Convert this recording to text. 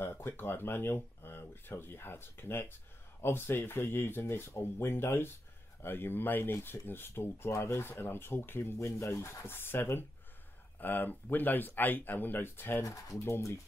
Quick guide manual, which tells you how to connect. Obviously, if you're using this on Windows, you may need to install drivers, and I'm talking Windows 7. Windows 8 and Windows 10 will normally